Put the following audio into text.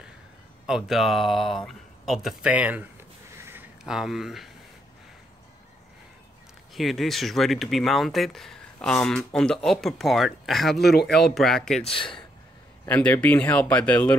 of the fan. Here it is, is ready to be mounted. On the upper part, I have little L brackets, and they're being held by the